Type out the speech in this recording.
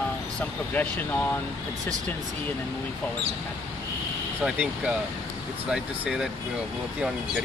Some progression on consistency and then moving forward in the academy. So I think it's right to say that we are working on getting